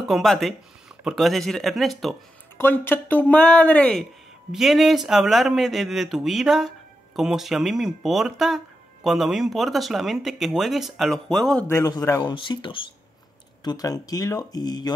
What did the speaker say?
Combate, porque vas a decir: Ernesto, concha tu madre, vienes a hablarme de tu vida como si a mí me importa, cuando a mí me importa solamente que juegues a los juegos de los dragoncitos. Tú tranquilo y yo.